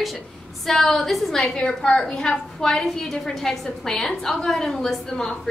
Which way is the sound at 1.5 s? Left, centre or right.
Centre.